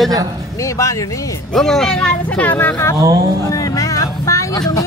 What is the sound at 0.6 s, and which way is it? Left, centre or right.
Speech, left.